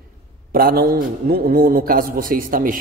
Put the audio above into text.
Para não, no caso você está mexendo.